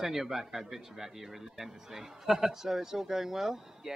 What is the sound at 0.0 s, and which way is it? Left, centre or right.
A man's voice, centre.